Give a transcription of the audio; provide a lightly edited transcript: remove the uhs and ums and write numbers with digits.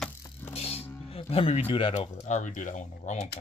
Let me redo that over. I'll redo that one over. I won't count.